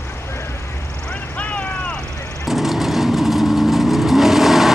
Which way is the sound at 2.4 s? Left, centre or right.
Centre.